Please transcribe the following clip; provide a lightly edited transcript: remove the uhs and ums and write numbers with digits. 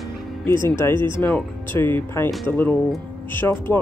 Using Daisy's Milk to paint the little shelf block.